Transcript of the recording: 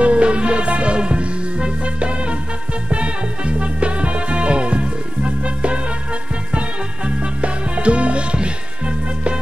Oh, yes, I will. Oh, baby. Don't let me.